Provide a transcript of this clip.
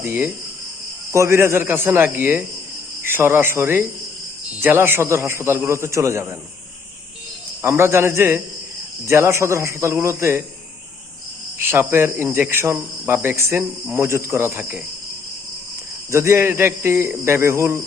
দিয়ে কবিরাজের কাছে না গিয়ে সরাসরি জেলা সদর হাসপাতালগুলোতে চলে যাবেন। আমরা জানি যে জেলা সদর হাসপাতালগুলোতে সাপের ইনজেকশন বা ভ্যাকসিন মজুত করা থাকে। যদি এটা একটি ব্যয়বহুল।